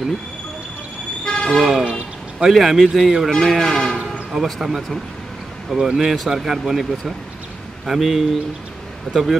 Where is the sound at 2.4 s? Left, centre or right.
Centre.